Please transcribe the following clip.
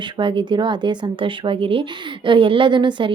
ಸಂತೋಷವಾಗಿದ್ದೀರೋ ಅದೇ ಸಂತೋಷವಾಗಿರಿ, ಎಲ್ಲದನ್ನು ಸರಿ.